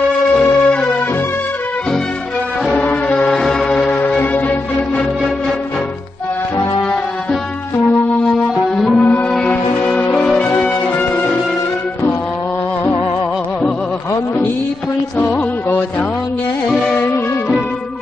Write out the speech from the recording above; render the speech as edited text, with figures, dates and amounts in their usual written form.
깊은 정거장엔.